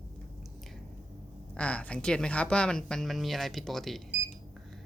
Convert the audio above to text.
สังเกตไหมครับว่ามันมีอะไรผิดปกติ